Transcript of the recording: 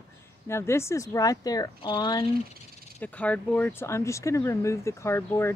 Now this is right there on the cardboard, so I'm just going to remove the cardboard.